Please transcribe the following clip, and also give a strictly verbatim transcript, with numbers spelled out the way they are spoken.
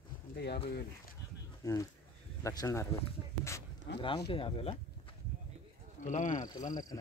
అంటే యాభై వేలు. లక్షన్నర. గ్రాముకి యాభై వేలా? తులం తులం లెక్కన.